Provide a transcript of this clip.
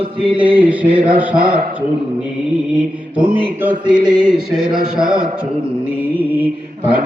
ছিলে সেরা শাকচুন্নি, তুমি তো ছিলে সেরা শাকচুন্নি।